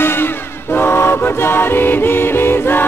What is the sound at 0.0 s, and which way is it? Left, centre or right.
Music, left.